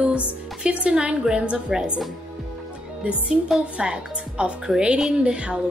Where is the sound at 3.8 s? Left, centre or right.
Right.